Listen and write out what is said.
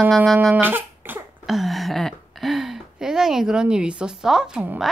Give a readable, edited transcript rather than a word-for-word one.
세상에 그런 일 있었어? 정말?